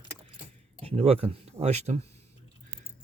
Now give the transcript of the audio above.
Şimdi bakın, açtım.